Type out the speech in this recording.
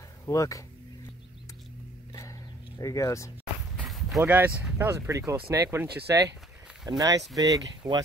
Look. There he goes. Well guys, that was a pretty cool snake, wouldn't you say? A nice big West.